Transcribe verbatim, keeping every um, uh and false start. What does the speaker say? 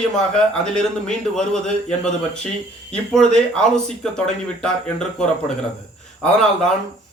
அதிலிருந்து மீண்டு வருவது என்பது பற்றி இப்பொழுதே ஆலோசிக்க தொடங்கிவிட்டார் என்று கூறப்படுகிறது. அதனால்தான்.